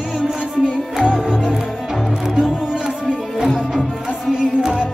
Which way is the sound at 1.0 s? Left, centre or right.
Right.